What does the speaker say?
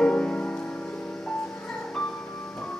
(no speech)